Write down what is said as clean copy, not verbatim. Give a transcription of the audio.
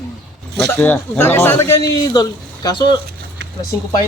At kaya, ano? Sana keni, Idol. Kaso, alas 5 pa.